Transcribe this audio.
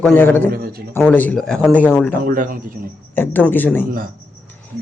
কোন জায়গাটাতে? আঙুলে হয়েছিল। আঙুলে ছিল। এখন দেখি আঙুলটা। আঙুলটা এখন কিছু নেই। একদম কিছু নেই। না।